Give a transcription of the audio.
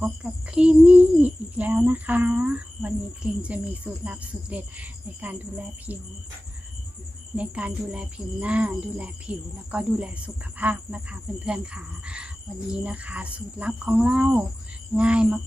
พบกับครีมมี่อีกแล้วนะคะ วันนี้ครีมจะมีสูตรลับสูตรเด็ดในการดูแลผิว ในการดูแลผิวหน้า ดูแลผิวแล้วก็ดูแลสุขภาพนะคะเพื่อนๆค่ะ วันนี้นะคะสูตรลับของเราง่าย